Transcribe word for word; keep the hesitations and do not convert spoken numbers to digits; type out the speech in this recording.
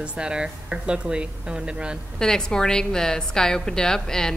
That are locally owned and run. The next morning, the sky opened up and